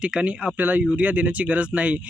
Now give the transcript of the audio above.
ठिकाणी आपल्याला युरिया देण्याची गरज नाही.